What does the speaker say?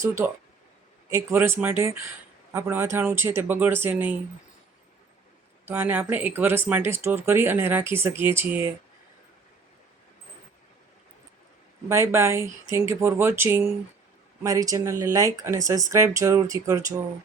તો એક વર્ષ માટે આપણું અથાણું છે તે બગડશે નહીં. તો આને આપણે એક વર્ષ માટે સ્ટોર કરી અને રાખી શકીએ છીએ. Bye bye, thank you for watching. મારી ચેનલને લાઇક અને સબસ્ક્રાઈબ જરૂરથી કરજો.